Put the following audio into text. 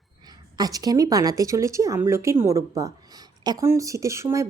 আজকে আমি বানাতে চলেছি আমলকির মোরব্বা। এখন শীতের সময়।